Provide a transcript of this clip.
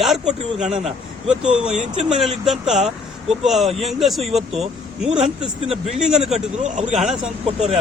ಯಾರು ಕೊಟ್ಟರು ಇವ್ರಿಗೆ ಹಣನ? ಇವತ್ತು ಹೆಂಚಿನ ಮನೇಲಿ ಇದ್ದಂತ ಒಬ್ಬ ಹೆಂಗಸು ಇವತ್ತು 3 ಅಂತಸ್ತಿನ ಬಿಲ್ಡಿಂಗ್ ಅನ್ನು ಕಟ್ಟಿದ್ರು. ಅವ್ರಿಗೆ ಹಣ ತಂದು ಕೊಟ್ಟವ್ರು ಯಾರು?